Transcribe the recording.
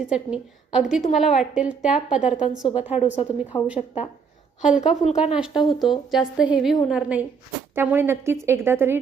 चटणी, अगदी तुम्हाला वाटेल त्या पदार्थांसोबत हा डोसा तुम्ही खाऊ शकता. हलका फुलका नाश्ता होतो, जास्त हेवी होणार नाही, त्यामुळे नक्कीच एकदा तरी.